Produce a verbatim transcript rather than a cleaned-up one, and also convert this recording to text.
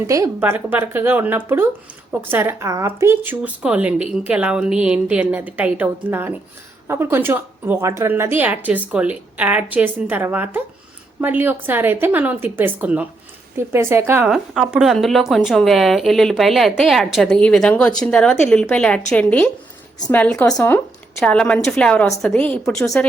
అంటే బరక బరకగా ఉన్నప్పుడు ఒకసారి ఆపి చూసుకోవాలండి, ఇంకెలా ఉంది ఏంటి అన్నది, టైట్ అవుతుందా అని. అప్పుడు కొంచెం వాటర్ అన్నది యాడ్ చేసుకోవాలి. యాడ్ చేసిన తర్వాత మళ్ళీ ఒకసారి అయితే మనం తిప్పేసుకుందాం. తిప్పేసాక అప్పుడు అందులో కొంచెం ఎల్లుల్లిపాయలు అయితే యాడ్ చేద్దాం. ఈ విధంగా వచ్చిన తర్వాత ఎల్లుల్లిపాయలు యాడ్ చేయండి, స్మెల్ కోసం చాలా మంచి ఫ్లేవర్ వస్తుంది. ఇప్పుడు చూసారు.